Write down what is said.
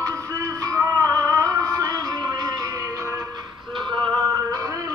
से सांस मिली है।